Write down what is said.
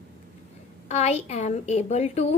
I am able to.